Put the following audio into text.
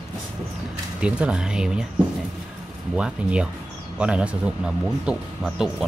Tiếng rất là hay nhé. Đấy. Bú áp thì nhiều. Con này nó sử dụng là 4 tụ, mà tụ của